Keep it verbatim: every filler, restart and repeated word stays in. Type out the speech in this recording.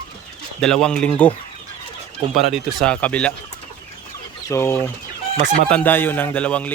Dalawang linggo kumpara dito sa kabila. So mas matanda yun ng dalawang linggo.